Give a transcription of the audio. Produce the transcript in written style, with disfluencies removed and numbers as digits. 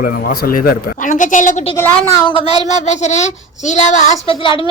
நான் வாசல்லே தான் இருப்பேன். வணக்க செல்ல குட்டிகளா, நான் உங்கள் மேரிமா பேசுகிறேன். ஷீலாவை ஆஸ்பத்திரியில் அட்மிட்.